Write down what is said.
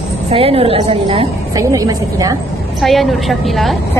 Saya Nurul Azalina. Saya Nur Iman Sakina. Saya Nur Syafila.